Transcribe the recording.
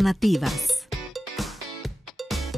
Alternativas.